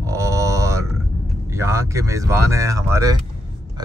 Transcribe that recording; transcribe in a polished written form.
और यहाँ के मेज़बान हैं हमारे।